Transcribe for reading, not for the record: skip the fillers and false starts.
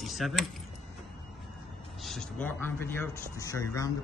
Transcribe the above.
It's just a walk round video just to show you around the